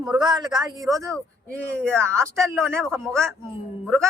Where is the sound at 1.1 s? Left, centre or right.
Centre.